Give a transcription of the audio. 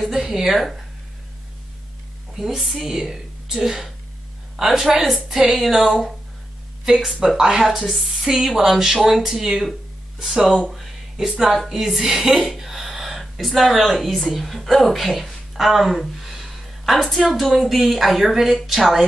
The hair. Can you see it? I'm trying to stay, you know, fixed, but I have to see what I'm showing to you, so it's not easy. It's not really easy. Okay. I'm still doing the Ayurvedic challenge.